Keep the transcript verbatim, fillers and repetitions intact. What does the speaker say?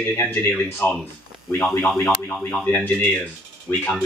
Engineering songs. We are, we are, we are, we are, we are the engineers. We can.